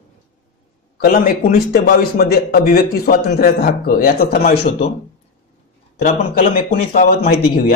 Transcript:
कलम 19 ते 22 मध्ये अभिव्यक्ती स्वातंत्र्याचा हक्क याचा समावेश होतो. तर आपण कलम 19 बाबत माहिती घेऊया.